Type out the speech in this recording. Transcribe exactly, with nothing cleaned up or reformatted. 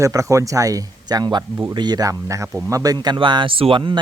อประโคนชัยจังหวัดบุรีรัมย์นะครับผมมาเบิ่งกันว่าสวนใน